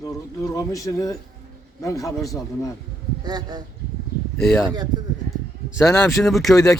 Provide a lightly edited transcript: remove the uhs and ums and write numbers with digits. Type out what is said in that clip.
Durgamış şimdi ben haber saldım ha. İyi ya. Sen hem şimdi bu köydeki.